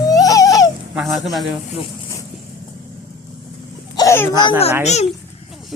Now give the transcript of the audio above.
มามาขึ้นมาเร็วลูก ภาพน่ารัก